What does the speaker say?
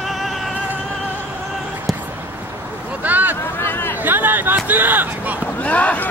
やない、まっすぐ。